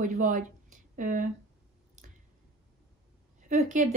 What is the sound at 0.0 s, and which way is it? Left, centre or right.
Speech, right.